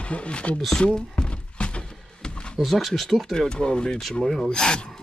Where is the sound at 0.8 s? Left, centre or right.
Centre.